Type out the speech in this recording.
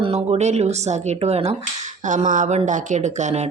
ഒന്നും കൂടി ലൂസാക്കിയിട്ട് വേണം മാവ് ഉണ്ടാക്കിയെടുക്കാനായിട്ട്.